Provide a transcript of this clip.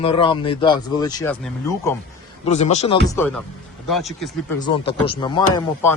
Панорамний дах з величезним люком. Друзі, машина достойна. Датчики сліпих зон також ми маємо.